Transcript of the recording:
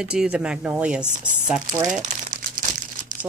Do the magnolias separate. So